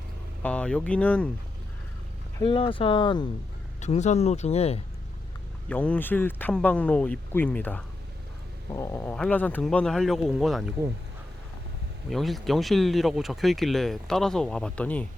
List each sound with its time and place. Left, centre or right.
0.4 s speech: centre
2.4 s speech: left
5.6 s speech: centre
12.0 s speech: centre